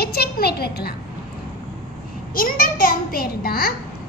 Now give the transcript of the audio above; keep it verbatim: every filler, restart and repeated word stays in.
Checkmate வைக்கலாம். இந்த term பேர் தான்.